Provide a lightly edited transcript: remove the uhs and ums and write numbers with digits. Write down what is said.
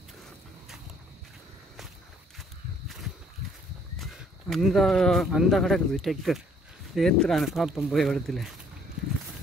அந்த அந்த கிடக்குது டிராக்டர் ஏற்றுறான பார்ப்போம் போய் இடத்துல.